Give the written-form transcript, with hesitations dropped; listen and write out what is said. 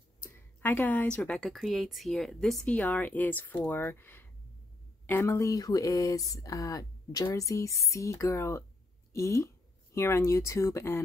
Hi guys, Rebecca Creates here. This VR is for Emily, who is Jersey Sea Girl E here on YouTube and